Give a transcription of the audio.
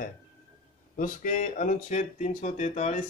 है। उसके अनुच्छेद 343।